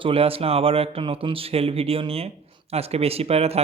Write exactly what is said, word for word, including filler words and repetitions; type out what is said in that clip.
চলে আসলাম আবারও একটা নতুন সেল ভিডিও নিয়ে। আজকে বেশি পায়রা থাক।